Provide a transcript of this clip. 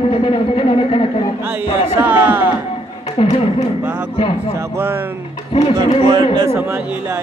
Ayyasa, Shagon Garkuwar Ɗan Sama'ila.